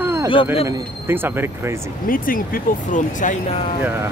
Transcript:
There are very many things are very crazy. Meeting people from China.